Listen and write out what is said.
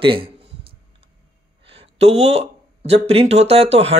हैं, तो वो जब प्रिंट होता है तो।